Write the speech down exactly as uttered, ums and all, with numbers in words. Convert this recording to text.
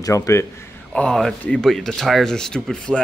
Jump it. Oh, but the tires are stupid flat.